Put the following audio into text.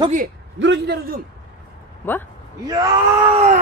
저기 늘어진 대로 좀. 뭐? 이야!